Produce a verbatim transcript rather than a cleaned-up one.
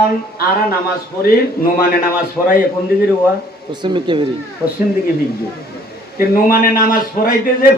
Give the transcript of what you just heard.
আরা নামাজ পড়ি, নোমানে নামাজ পড়াই কোন দিকে রে? পশ্চিম দিকে ফিরি। পশ্চিম দিকে ফিরবে। নোমানে নামাজ পড়াইতে যে।